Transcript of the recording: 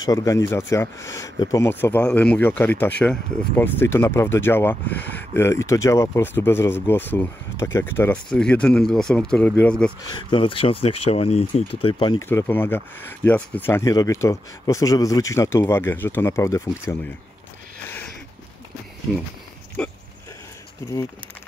Organizacja pomocowa, mówię o Caritasie w Polsce i to naprawdę działa. I to działa po prostu bez rozgłosu, tak jak teraz. Jedynym osobą, która robi rozgłos, nawet ksiądz nie chciał, ani tutaj pani, która pomaga. Ja specjalnie robię to po prostu, żeby zwrócić na to uwagę, że to naprawdę funkcjonuje. No.